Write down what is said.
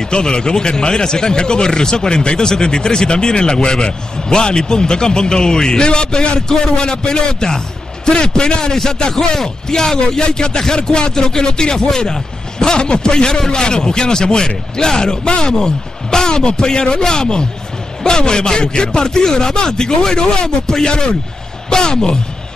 Todo lo que busca en madera está en Jacobo Rousseau 4273 y también en la web wally.com.uy. Le va a pegar Corvo a la pelota. Tres penales atajó Thiago y hay que atajar cuatro que lo tire afuera. Vamos, Peñarol, vamos. Bugiano se muere. Claro, vamos, vamos, Peñarol, vamos. Vamos, qué partido dramático. Bueno, vamos, Peñarol. Vamos.